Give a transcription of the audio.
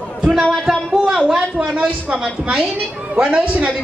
Tunawatambua watu wanaoishi kwa matumaini, wanaoishi na.